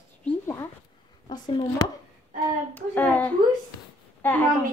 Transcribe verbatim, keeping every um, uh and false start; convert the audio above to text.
Suis là, en ce moment. Euh, bonjour Euh, à tous. Non, Euh, attends. Mais.